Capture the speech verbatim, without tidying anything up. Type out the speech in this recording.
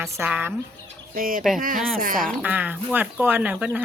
สาม แปด แปด ห้า ห้า สา สาม ม อ่างวดก่อนน่ะเพิ่น